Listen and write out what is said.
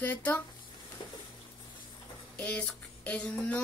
Objeto es no.